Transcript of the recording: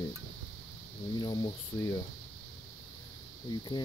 You can almost see a, well, you can.